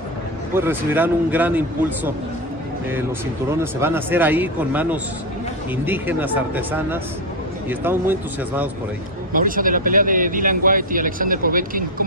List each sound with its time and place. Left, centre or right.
0.6 s a man's voice: centre
3.8 s a man's voice: centre
9.3 s speech: right